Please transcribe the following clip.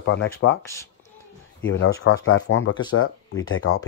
On Xbox. Even though it's cross-platform, look us up. We take all